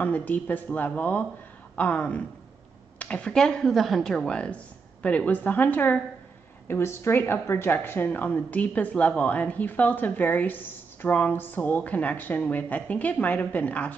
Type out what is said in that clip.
On the deepest level. I forget who the hunter was, but it was the hunter. It was straight up rejection on the deepest level, and he felt a very strong soul connection with, I think it might have been